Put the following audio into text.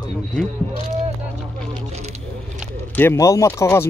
Эми маалымат кагазын.